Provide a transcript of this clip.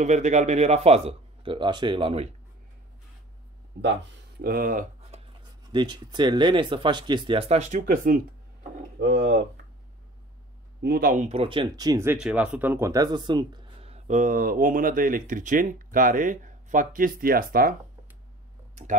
Verde galben era fază, că așa e la noi. Da. Deci, ți-e lene să faci chestia asta. Știu că sunt, nu dau un procent, 5-10%, nu contează, sunt o mână de electricieni care fac chestia asta ca